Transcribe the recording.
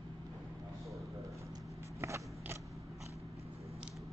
I'll sort it better.